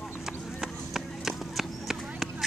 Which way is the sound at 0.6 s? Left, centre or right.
Centre.